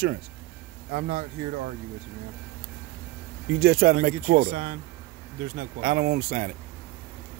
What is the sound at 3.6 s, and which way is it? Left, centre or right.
Speech, right.